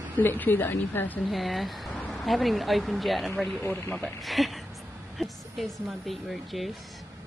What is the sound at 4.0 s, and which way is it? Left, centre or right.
A woman's voice, centre.